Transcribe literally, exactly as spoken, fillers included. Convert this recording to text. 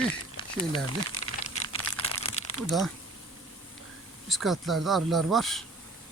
Şeylerdi. Bu da üst katlarda arılar var.